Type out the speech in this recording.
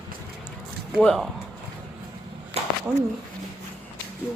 뭐야? 아니.